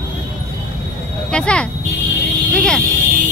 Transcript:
कैसा है? ठीक है।